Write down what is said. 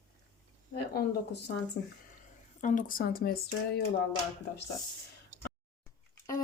Ve 19 santim. 19 santimetre yol aldı arkadaşlar.